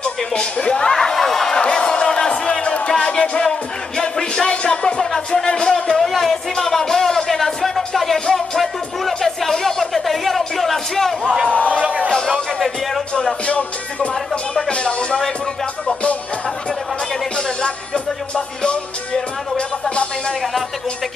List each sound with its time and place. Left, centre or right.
0.0 s speech: left
0.9 s a sound: centre
1.6 s music: left
2.5 s music: left
5.9 s speech: centre
6.6 s music: centre
8.5 s speech: centre
11.4 s music: left
11.7 s speech: right
12.3 s speech: centre
13.5 s music: left
17.4 s music: left